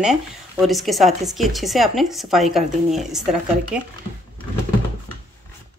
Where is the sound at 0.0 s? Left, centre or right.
Centre.